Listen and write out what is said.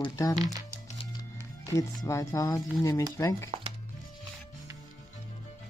Dann geht's weiter. Die nehme ich weg.